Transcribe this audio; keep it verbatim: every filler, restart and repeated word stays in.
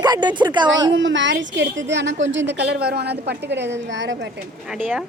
கண்டு வச்சிருக்காவ. ரஹீம் மேரேஜ்க்கு எடுத்தது. ஆனா கொஞ்சம் இந்த கலர் வரும். ஆனா அது பட்டு கிடையாது, அது வேற பேட்டர்ன். அடியா.